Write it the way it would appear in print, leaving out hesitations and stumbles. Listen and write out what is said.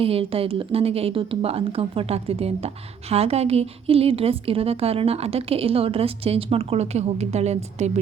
ಹೇಳ್ತಾ ಇದ್ಲು, ನನಗೆ ಇದು ತುಂಬ ಅನ್ಕಂಫರ್ಟ್ ಆಗ್ತಿದೆ ಅಂತ. ಹಾಗಾಗಿ ಇಲ್ಲಿ ಡ್ರೆಸ್ ಇರೋದ ಕಾರಣ ಅದಕ್ಕೆ ಎಲ್ಲೋ ಡ್ರೆಸ್ ಚೇಂಜ್ ಮಾಡ್ಕೊಳ್ಳೋಕೆ ಹೋಗಿದ್ದಾಳೆ ಅನ್ಸುತ್ತೆ.